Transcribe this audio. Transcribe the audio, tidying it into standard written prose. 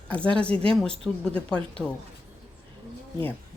А зараз йдемо, ось тут буде пальто. Ні.